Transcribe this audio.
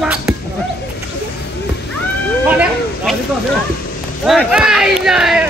Ai giời.